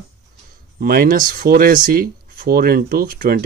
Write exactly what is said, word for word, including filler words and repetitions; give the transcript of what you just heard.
minus four A C four into twenty.